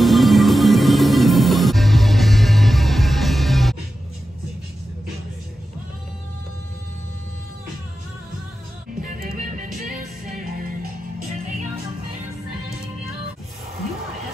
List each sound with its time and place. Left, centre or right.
0.0 s music: centre
9.0 s music: right